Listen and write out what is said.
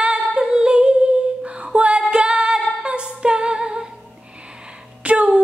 Believe what God has done. Through.